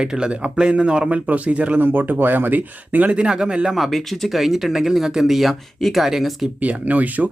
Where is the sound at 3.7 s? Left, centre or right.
Centre.